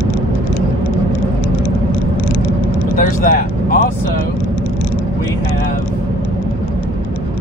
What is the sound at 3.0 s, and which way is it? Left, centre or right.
Vehicle, left.